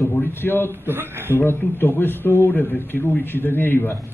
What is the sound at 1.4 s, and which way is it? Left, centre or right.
A man's voice, left.